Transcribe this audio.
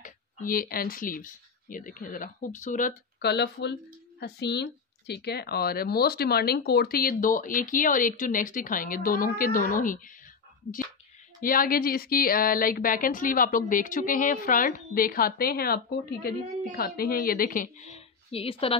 ये and sleeves, ये देखें ज़रा, खूबसूरत, कलरफुल, हसीन, ठीक है। और most demanding coat थी ये, दो, एक ही है और एक जो नेक्स्ट दिखाएंगे, दोनों के दोनों ही जी। ये आगे जी इसकी like back and sleeve आप लोग देख चुके हैं, फ्रंट दिखाते हैं आपको, ठीक है जी, दिखाते हैं। ये देखें, ये इस तरह।